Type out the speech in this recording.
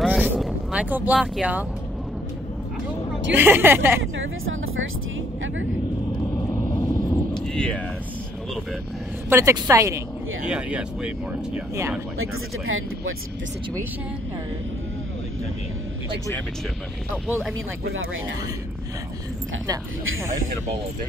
Michael Block, y'all. Do you get nervous on the first tee ever? Yes, a little bit. But it's exciting. Yeah. Yeah, it's way more. Yeah. Yeah. Like, does it depend what's the situation or? Like, I mean, like championship, I mean. Oh, well, I mean, like, what about right now? No. Okay. No. I haven't hit a ball all day.